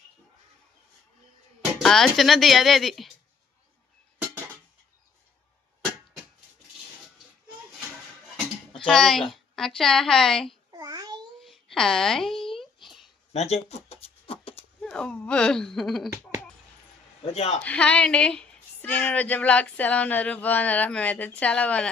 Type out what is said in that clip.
చిన్నది అదే అది. Hi Akshay, hi hi. అబ్బో. హాయ్ అండి, శ్రీను రోజా బ్లాగ్స్. ఎలా ఉన్నారు? బాగున్నారా? మేమైతే చాలా బాగున్నాం.